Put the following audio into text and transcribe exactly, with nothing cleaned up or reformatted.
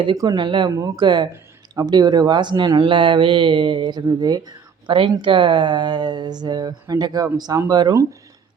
அதுக்கும் நல்லா மூக்கை அப்படி ஒரு வாசனை நல்லாவே இருந்தது. பரங்கிக்காய் வெண்டைக்காய் சாம்பாரும்.